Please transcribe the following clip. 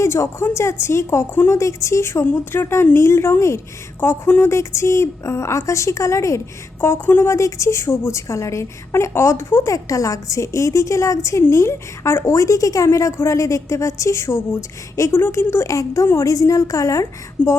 যখন যাচ্ছি কখনো দেখছি সমুদ্রটা নীল রঙের, কখনো দেখছি আকাশি কালারের, কখনো বা দেখছি সবুজ কালারের। মানে অদ্ভুত একটা লাগছে। এইদিকে লাগছে নীল, আর ওইদিকে ক্যামেরা ঘোরালে দেখতে পাচ্ছি সবুজ। এগুলো কিন্তু একদম অরিজিনাল কালার।